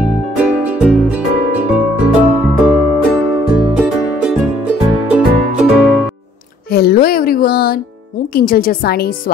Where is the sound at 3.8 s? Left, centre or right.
Centre.